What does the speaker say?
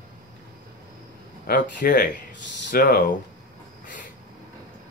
Okay, so.